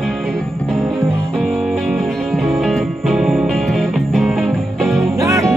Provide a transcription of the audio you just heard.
Knock,